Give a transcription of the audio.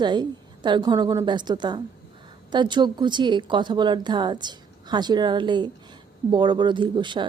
যায় তার ঘন ঘন ব্যস্ততা, তার ঝোঁক গুছিয়ে কথা বলার ধাঁচ, হাসির আড়ালে বড় বড় দীর্ঘশ্বাস।